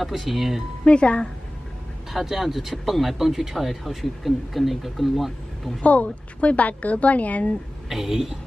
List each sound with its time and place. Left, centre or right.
0.0 s speech: centre
0.8 s a woman's voice: left
2.1 s speech: centre
5.8 s a woman's voice: left
7.9 s speech: centre